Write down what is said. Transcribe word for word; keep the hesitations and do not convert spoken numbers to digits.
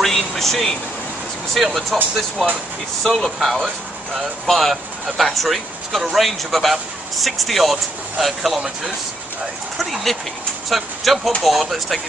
Green machine. As you can see on the top, this one is solar powered uh, via a battery. It's got a range of about sixty odd uh, kilometres. Uh, it's pretty nippy, so jump on board, let's take it.